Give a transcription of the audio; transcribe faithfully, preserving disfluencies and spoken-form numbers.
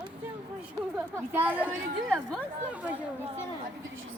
Bir tane böyle diyor ya, bak sen paşama.